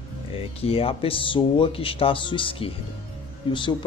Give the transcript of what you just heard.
que é a pessoa que está à sua esquerda. E o seu